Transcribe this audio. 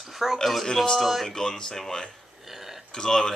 Croaked his It'd have still butt. been going the same way. Yeah. Because all I would